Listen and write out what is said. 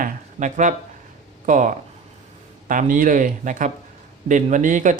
5 นะครับ ก็ตามนี้เลยนะครับ เด่นวันนี้ก็